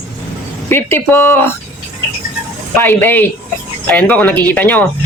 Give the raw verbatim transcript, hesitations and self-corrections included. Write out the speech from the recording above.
fifty-four five eight. Ayan po kung nakikita nyo.